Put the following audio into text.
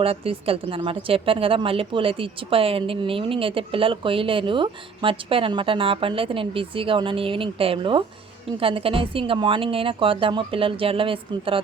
కూడా తీసుకెళ్తుంది అనమాట. చెప్పాను కదా మల్లెపూలు అయితే ఇచ్చిపోయాయండి. నేను ఈవినింగ్ అయితే పిల్లలు కొయ్యలేరు, మర్చిపోయాను అనమాట. నా పనులు అయితే నేను బిజీగా ఉన్నాను ఈవినింగ్ టైంలో. ఇంకా అందుకనేసి ఇంకా మార్నింగ్ అయినా కోద్దాము పిల్లలు జడలు వేసుకున్న తర్వాత.